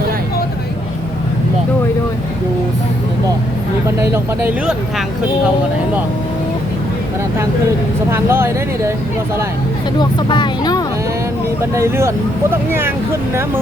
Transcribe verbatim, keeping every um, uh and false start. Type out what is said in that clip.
อะไร บอก โดยโดย อยู่เห็นบอกมีบันไดลงบันไดเลื่อนทางขึ้นเขาก็ได้เห็นบอก ขนาดทางขึ้นสะพานลอยได้นี่เลยว่าสไลด์ สะดวกสบายเนาะ แม่นมีบันไดเลื่อนบ่ต้องย่างขึ้นนะ